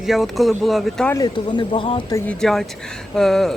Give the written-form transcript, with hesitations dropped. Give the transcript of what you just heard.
Я от коли була в Італії, то вони багато їдять.